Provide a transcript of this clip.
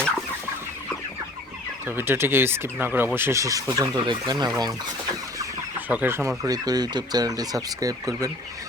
তো ভিডিওটিকে স্কিপ না করে অবশ্যই শেষ পর্যন্ত দেখবেন এবং শখের খামার ফরিদপুর ইউটিউব চ্যানেলটি সাবস্ক্রাইব করবেন।